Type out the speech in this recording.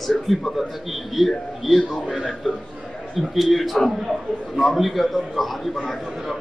Exactly पता था कि ये दो मेन एक्टर इनके लिए फिल्म है। तो नॉर्मली क्या होता है, आप कहानी बनाते हो, फिर आप।